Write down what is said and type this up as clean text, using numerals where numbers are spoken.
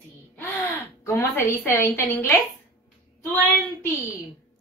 ¿Cómo se dice 20 en inglés? 20.